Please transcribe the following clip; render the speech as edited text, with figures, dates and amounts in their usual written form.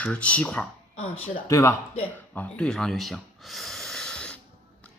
17块。嗯，是的。对吧？对。啊，对上就行。